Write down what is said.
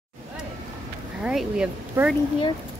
All right, we have Birdie here.